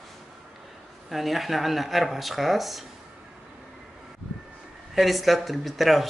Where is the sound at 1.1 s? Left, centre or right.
Centre.